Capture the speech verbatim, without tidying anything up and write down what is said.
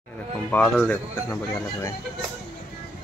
ये देखो बादल देखो कितने बढ़िया लग रहे हैं।